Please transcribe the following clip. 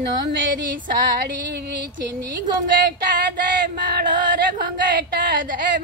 मेरी साड़ी भी छीनी, घूंघटा दे मड़ोर घूंघटा दे।